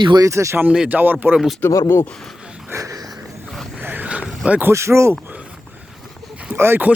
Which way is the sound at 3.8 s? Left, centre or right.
Right.